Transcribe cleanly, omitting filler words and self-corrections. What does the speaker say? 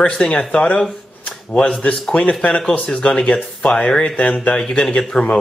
First thing I thought of was this Queen of Pentacles is going to get fired and you're going to get promoted.